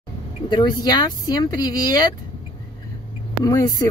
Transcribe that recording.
Друзья, всем привет! Мы с